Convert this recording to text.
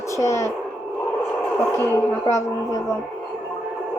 Chłopaki, naprawdę mówię wam.